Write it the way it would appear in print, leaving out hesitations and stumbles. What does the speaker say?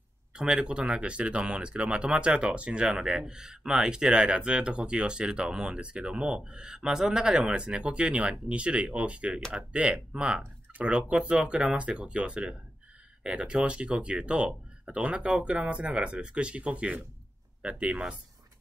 止めることなくしてると思うんですけど、まあ止まっちゃうと死んじゃうので、まあ生きてる間ずっと呼吸をしているとは思うんですけども、まあその中でもですね、呼吸には2種類大きくあって、まあ、この肋骨を膨らませて呼吸をする、胸式呼吸と、あとお腹を膨らませながらする腹式呼吸やっています。